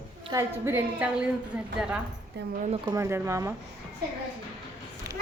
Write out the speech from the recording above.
कालची बिर्याणी चांगली नव्हती झाली जरा, त्यामुळे नको म्हणतात मामा.